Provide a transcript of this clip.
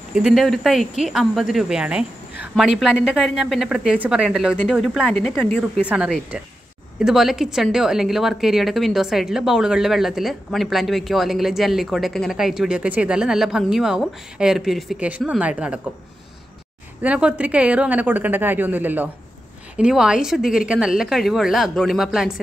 ഇതിന്റെ ഒരു തൈക്ക് 50 രൂപയാണേ. മണി പ്ലാന്റിന്റെ കാര്യം ഞാൻ പിന്നെ പ്രത്യേകിച്ച് പറയണ്ടല്ലോ. ഇതിന്റെ ഒരു പ്ലാന്റിന് 20 റുപ്പീസാണ് റേറ്റ്. ഇതുപോലെ കിച്ചണിന്റെയോ അല്ലെങ്കിൽ വർക്ക് ഏരിയയുടെ ഒക്കെ വിൻഡോ സൈഡിൽ ബൗളുകളിൽ വെള്ളത്തിൽ മണി പ്ലാന്റ് വെക്കുകയോ അല്ലെങ്കിൽ ജനലിക്കൂടെയൊക്കെ ഇങ്ങനെ കയറ്റി വിടുകയൊക്കെ ചെയ്താൽ നല്ല ഭംഗിയുമാവും, എയർ പ്യൂരിഫിക്കേഷൻ നന്നായിട്ട് നടക്കും. ഇതിനൊക്കെ ഒത്തിരി കെയറും അങ്ങനെ കൊടുക്കേണ്ട കാര്യമൊന്നുമില്ലല്ലോ. ഇനി വായു ശുദ്ധീകരിക്കാൻ നല്ല കഴിവുള്ള അഗ്ലോണിമ പ്ലാന്റ്സ്.